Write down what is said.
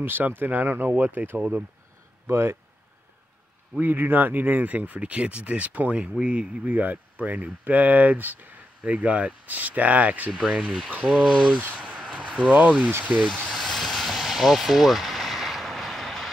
Something. I don't know what they told them, but we do not need anything for the kids at this point. We got brand new beds. They got stacks of brand new clothes for all these kids, all four.